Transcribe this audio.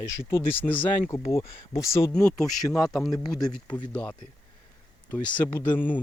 І то десь низенько, бо все одно товщина там не буде відповідати. Тобто це буде, ну,